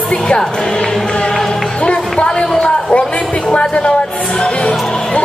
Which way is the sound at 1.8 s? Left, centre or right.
Left.